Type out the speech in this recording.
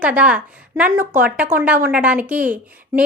కదా నన్ను కొట్టకుండా ఉండడానికి.